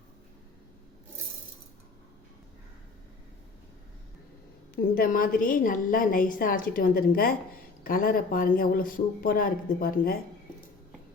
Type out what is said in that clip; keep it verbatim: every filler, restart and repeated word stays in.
இந்த மாதிரி நல்லா நைஸாக அரைச்சிட்டு வந்துடுங்க. கலரை பாருங்கள், எவ்வளோ சூப்பராக இருக்குது பாருங்கள்.